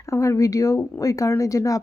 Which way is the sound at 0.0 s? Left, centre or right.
Left.